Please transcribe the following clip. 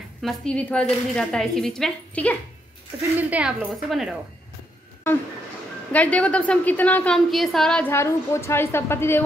मस्ती भी थोड़ा ज़रूरी रहता है इसी बीच में, ठीक है। तो फिर मिलते हैं आप लोगों से, बने रहो। गाइस देखो तब से हम कितना काम किए, सारा झाड़ू पोछा ये सब पति देव।